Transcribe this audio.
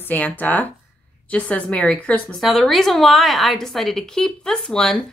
Santa. Just says Merry Christmas. Now, the reason why I decided to keep this one